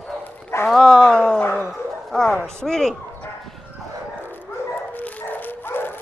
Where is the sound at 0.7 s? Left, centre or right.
Centre.